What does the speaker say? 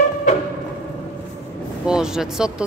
Boże, co to